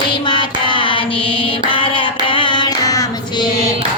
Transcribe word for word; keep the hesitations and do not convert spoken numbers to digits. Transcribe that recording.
માતાને મારા પ્રણામ છે.